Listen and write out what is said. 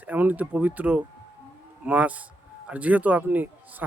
এমনই তো পবিত্র মাস, আর যেহেতু আপনি।